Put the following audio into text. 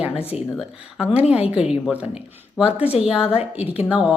ചെയ്യുന്നത്. അങ്ങനെ ആയി കഴിയുമ്പോൾ തന്നെ വർക്ക് ചെയ്യാതെ ഇരിക്കുന്ന.